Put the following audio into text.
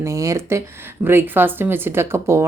നേരത്തെ ബ്രേക്ക്ഫാസ്റ്റും വെച്ചിട്ടൊക്കെ പോകണം.